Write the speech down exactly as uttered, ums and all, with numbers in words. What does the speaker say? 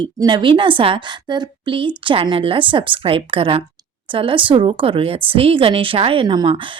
नवीन असाल तर प्लीज चॅनलला सबस्क्राईब करा. चला सुरू करूयात. श्री गणेशाय नमा.